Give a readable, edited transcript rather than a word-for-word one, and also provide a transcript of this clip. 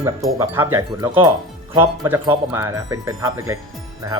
แบบตัวแบบภาพใหญ่สุดแล้วก็ crop มันจะ crop ออกมานะเป็นภาพเล็กๆนะครับ